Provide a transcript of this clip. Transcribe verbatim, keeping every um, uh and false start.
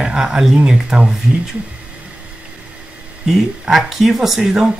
A, a linha que está o vídeo. E aqui vocês dão